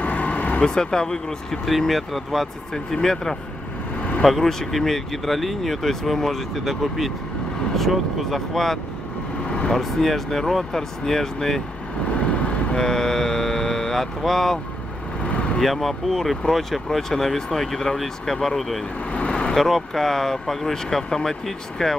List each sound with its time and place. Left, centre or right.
0.0 s vehicle: left
0.6 s speech: centre
12.2 s vehicle: left
12.8 s speech: centre
15.2 s vehicle: left
15.6 s speech: centre
19.1 s vehicle: left
19.5 s speech: centre